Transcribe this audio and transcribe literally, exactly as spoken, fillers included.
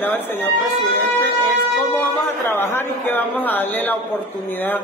El señor presidente es cómo vamos a trabajar y qué vamos a darle la oportunidad.